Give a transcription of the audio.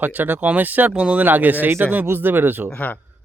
খরচাটা কম এসছে আর 15 দিন আগে এসছে, এইটা তুমি বুঝতে পেরেছো। হ্যাঁ।